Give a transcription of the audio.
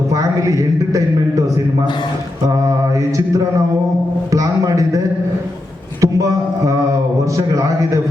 Family entertainment cinema. ಈ ಚಿತ್ರ ನಾವು plan ಮಾಡಿದ್ದೆ ತುಂಬ ವರ್ಷಗಳಾಗಿದೆ.